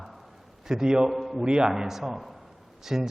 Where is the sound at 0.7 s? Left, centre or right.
Centre.